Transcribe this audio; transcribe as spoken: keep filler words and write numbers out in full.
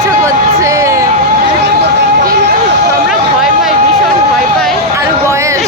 করছে। কিন্তু আমরা ভয় পাই, ভীষণ ভয় পাই। আর বয়স।